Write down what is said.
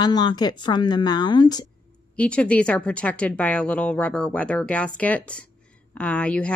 Unlock it from the mount. Each of these are protected by a little rubber weather gasket. You